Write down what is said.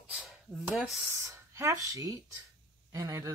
This half sheet, and it